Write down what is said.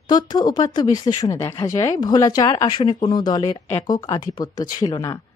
তথ্য উপাত্ত বিশ্লেষণে দেখা যায়, ভোলা ৪ আসনে কোনো দলের একক আধিপত্য ছিল না।